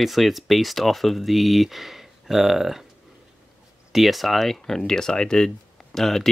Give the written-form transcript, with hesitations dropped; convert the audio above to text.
Basically, it's based off of the DSi, or DSi, the